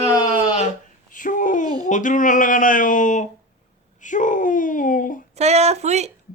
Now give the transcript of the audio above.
슈 어디로 날아가나요? 슈. 자야, V.